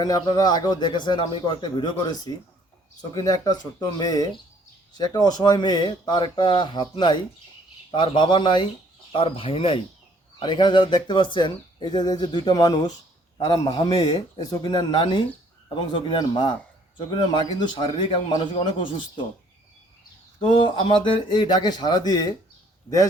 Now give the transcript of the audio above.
এখানে আপনারা আগেও দেখেছেন, আমি কয়েকটা ভিডিও করেছি। সকিনা একটা ছোট্ট মেয়ে, সে একটা অসহায় মেয়ে, তার একটা হাত নাই, তার বাবা নাই, তার ভাই নাই। আর এখানে যারা দেখতে পাচ্ছেন, এই যে দুইটা মানুষ, তারা মা মেয়ে, এই সকিনার নানি এবং সকিনার মা। সকিনার মা কিন্তু শারীরিক এবং মানসিক অনেক অসুস্থ। তো আমাদের এই ডাকে সাড়া দিয়ে দেশ।